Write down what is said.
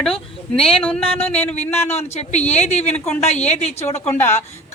నేనున్నాను, నేను విన్నాను అని చెప్పి ఏది వినకుండా ఏది చూడకుండా.